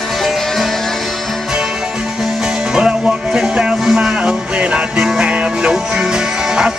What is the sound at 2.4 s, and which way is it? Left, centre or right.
Music, centre.